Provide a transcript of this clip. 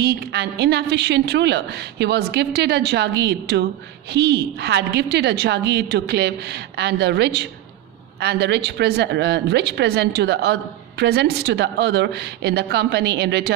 And inefficient ruler. He had gifted a jagir to Clive and the rich presents to the other in the company in return.